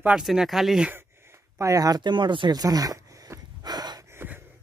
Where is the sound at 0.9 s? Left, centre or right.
Right.